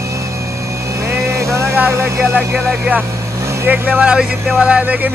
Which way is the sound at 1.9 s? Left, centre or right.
Right.